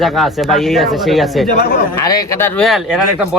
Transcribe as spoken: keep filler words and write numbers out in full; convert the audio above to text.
জায়গা আছে বা এই আছে সেই আছে। আরে এটা রুহেল, এনার একটা।